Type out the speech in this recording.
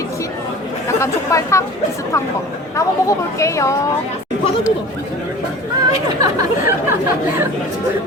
치킨? 약간 족발탕 비슷한 거. 한번 먹어볼게요. 바다보다.